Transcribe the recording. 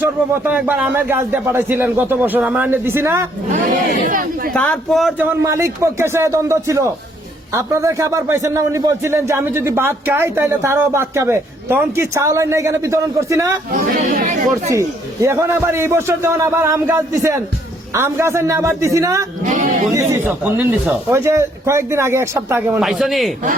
সর্বপ্রথম একবার আমের গাছ দিয়ে পাঠাইছিলেন গত বছর, আমরা এনে দিছি না। তারপর যখন মালিক পক্ষের সাথে দ্বন্দ্ব ছিল, আপনাদের খাবার পাইছেন না, উনি বলছিলেন যে আমি যদি ভাত খাই তাহলে তারাও ভাত খাবে। তখন কি চাউল আইনা এখানে বিতরণ করছি না? করছি। এখন আবার এই বছর যখন আবার আম গাছ দিছেন, আম গাছ এনে আবার দিছি না? কোন দিন দিছ? কোন দিন দিছ? ওই যে কয়েকদিন আগে, এক সপ্তাহ আগে মনে হয়। পাইছো নি?